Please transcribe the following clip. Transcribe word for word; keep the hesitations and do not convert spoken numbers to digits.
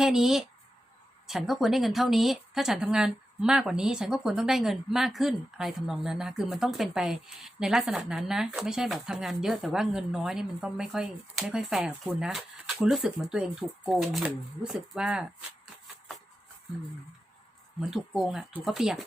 ค่นี้ ฉันก็ควรได้เงินเท่านี้ ถ้าฉันทำงานมากกว่านี้ ฉันก็ควรต้องได้เงินมากขึ้นอะไรทำนองนั้นนะ คือมันต้องเป็นไปในลักษณะนั้นนะ ไม่ใช่แบบทำงานเยอะแต่ว่าเงินน้อยนี่มันก็ไม่ค่อยไม่ค่อยแฟร์กับคุณนะ คุณรู้สึกเหมือนตัวเองถูกโกงอยู่ รู้สึกว่า อืม เหมือนถูกโกงอะถูกเอาเปรียบ